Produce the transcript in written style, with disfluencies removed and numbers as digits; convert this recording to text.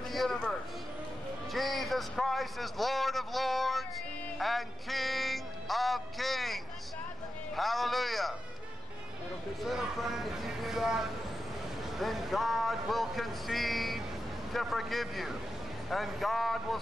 The universe. Jesus Christ is Lord of Lords and King of Kings. Hallelujah. And sinner friend, if you do that, then God will concede to forgive you. And God will